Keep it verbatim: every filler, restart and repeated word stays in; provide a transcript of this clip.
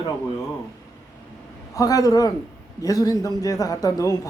라고요. 화가들은 예술인 등지에다 갖다 넣으면.